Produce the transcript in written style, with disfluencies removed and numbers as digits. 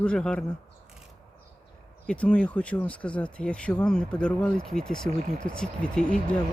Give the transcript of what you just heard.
Дуже гарно. І тому я хочу вам сказати, якщо вам не подарували квіти сьогодні, то ці квіти і для